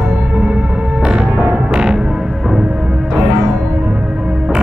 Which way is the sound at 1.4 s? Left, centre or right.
Right.